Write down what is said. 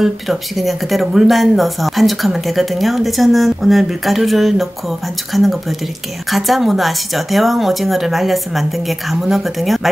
필요 없이 그냥 그대로 물만 넣어서 반죽하면 되거든요. 근데 저는 오늘 밀가루를 넣고 반죽하는 거 보여드릴게요. 가자문어 아시죠? 대왕 오징어를 말려서 만든 게 가문어거든요.